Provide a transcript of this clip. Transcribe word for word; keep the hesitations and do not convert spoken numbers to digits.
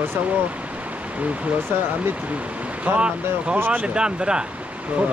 خلاصه و خلاصه امیت تا تا حال دم داره.